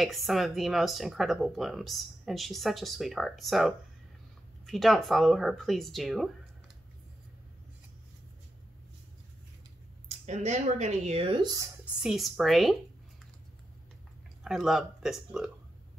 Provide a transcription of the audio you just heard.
Makes some of the most incredible blooms, and she's such a sweetheart. So if you don't follow her, please do. And then we're going to use Seaspray. I love this blue.